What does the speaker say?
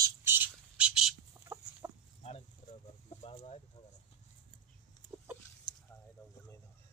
هاڻي باز آهي خبر. ها، هيڏو گهمي ٿو.